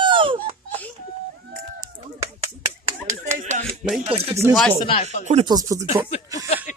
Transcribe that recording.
Man, you supposed to put the music on. Rice tonight. Courtney supposed to put the.